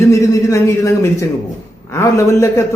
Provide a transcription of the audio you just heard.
ഇരുന്നിരുന്നിരുന്നങ്ങ് ഇരുന്നങ്ങ് മരിച്ചങ്ങ് പോകും. ആ ലെവലിലൊക്കെ.